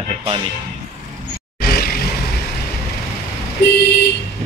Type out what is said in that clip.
है पानी।